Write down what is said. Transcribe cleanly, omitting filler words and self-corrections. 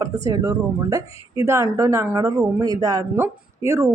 അപ്പുറത്തെ സൈഡിലൊരു റൂമുണ്ട്. ഇതാണ് കേട്ടോ ഞങ്ങളുടെ റൂം. ഇതായിരുന്നു ഈ റൂം.